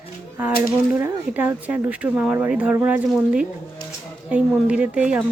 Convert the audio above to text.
আর বন্ধুরা, এটা হচ্ছে দুষ্টুর মামার বাড়ি ধর্মরাজ মন্দির। এই মন্দিরেতেই।